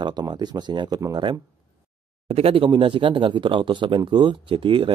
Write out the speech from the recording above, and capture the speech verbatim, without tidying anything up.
Otomatis mesinnya ikut mengerem. Ketika dikombinasikan dengan fitur auto stop and go, jadi